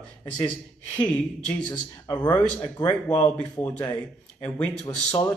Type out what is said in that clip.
It says, He, Jesus, arose a great while before day and went to a solitary